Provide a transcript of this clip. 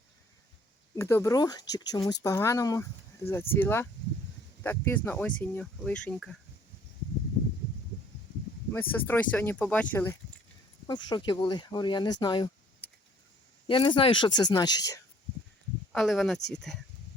К добру чи к чомусь поганому зацвіла так пізно осінню вишенька. Ми з сестрою сьогодні побачили. Ми в шокі були. Говорю, я не знаю. Я не знаю, що це значить. Але вона цвіте.